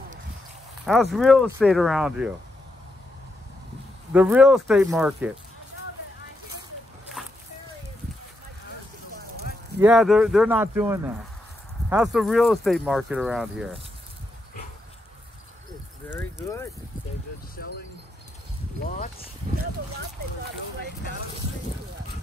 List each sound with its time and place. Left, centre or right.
1.1 s speech: centre
4.1 s speech: centre
9.8 s speech: centre
16.1 s speech: centre
17.6 s speech: left
18.8 s speech: left